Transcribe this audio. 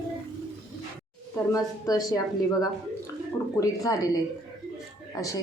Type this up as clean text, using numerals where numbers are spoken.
तर मस्त असे आपली बघा कुरकुरीत झालेले आहेत असे.